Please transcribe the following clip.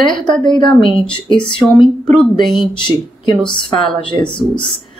Verdadeiramente esse homem prudente que nos fala Jesus.